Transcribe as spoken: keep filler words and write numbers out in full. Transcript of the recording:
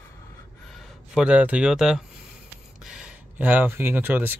For the Toyota, you have you can control the